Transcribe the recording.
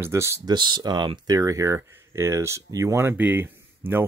This theory here is you want to be no